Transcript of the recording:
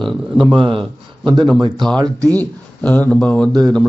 நம்ம வந்து நம்மை தாழ்த்தி நம்ம வந்து நம்ம.